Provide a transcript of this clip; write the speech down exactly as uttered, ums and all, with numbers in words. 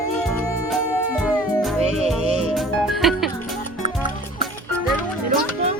왜? 내려오고 싶어?